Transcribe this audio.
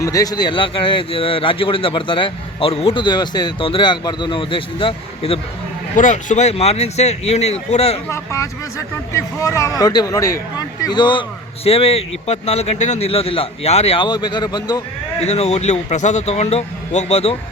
ನಮ್ಮ ದೇಶದ ಎಲ್ಲ ಕಡೆ ರಾಜ್ಯಗಳಿಂದ ಬರ್ತಾರೆ. ಅವ್ರಿಗೆ ಊಟದ ವ್ಯವಸ್ಥೆ ತೊಂದರೆ ಆಗಬಾರ್ದು ಅನ್ನೋ ಉದ್ದೇಶದಿಂದ ಇದು ಪೂರ ಸುಬಹ ಮಾರ್ನಿಂಗ್ ಸೆ ಈವ್ನಿಂಗ್ ಪೂರ. सुबह 5 बजे से 24 our. 20 ನೋಡಿ, ಇದು ಸೇವೆ 24 ಗಂಟೆನೂ ನಿಲ್ಲೋದಿಲ್ಲ. ಯಾರು ಯಾವಾಗ ಬೇಕಾದ್ರೂ ಬಂದು ಇದನ್ನು ಇಲ್ಲಿ ಪ್ರಸಾದ ತೊಗೊಂಡು ಹೋಗ್ಬೋದು.